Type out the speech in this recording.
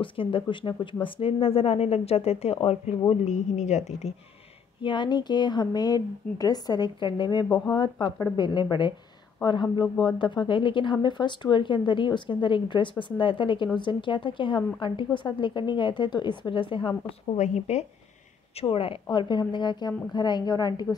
उसके अंदर कुछ ना कुछ मसले नज़र आने लग जाते थे और फिर वो ली ही नहीं जाती थी। यानी कि हमें ड्रेस सेलेक्ट करने में बहुत पापड़ बेलने पड़े और हम लोग बहुत दफ़ा गए, लेकिन हमें फ़र्स्ट टूर के अंदर ही उसके अंदर एक ड्रेस पसंद आया था। लेकिन उस दिन क्या था कि हम आंटी को साथ लेकर नहीं गए थे, तो इस वजह से हम उसको वहीं पे छोड़ आए और फिर हमने कहा कि हम घर आएंगे और आंटी को।